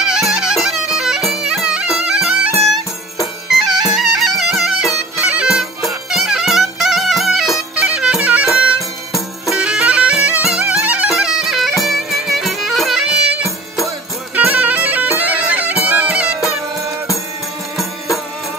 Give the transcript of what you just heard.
(no speech)